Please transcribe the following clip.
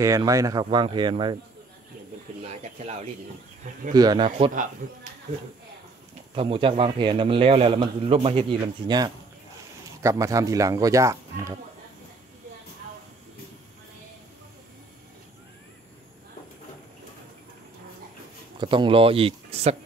ผนไว้นะครับ วางแผนไว้ เดี๋ยวมันขึ้นมาจากชะลาวลิ้น เพื่ออนาคต ครับ ถ้าหมู่จักวางแผนแล้วมันแล้วแล้ว มันลบมาเฮ็ดอีกแล้วมันสิยาก กลับมาทำทีหลังก็ยากนะครับ ก็ต้องรออีกสัก